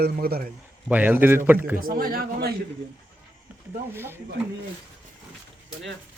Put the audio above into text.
मग धरायचं. बायान दिलेत पटकन.